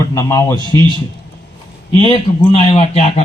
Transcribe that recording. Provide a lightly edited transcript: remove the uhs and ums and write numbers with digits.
નમાવો શીશ. એક ગુના એવા ક્યાં.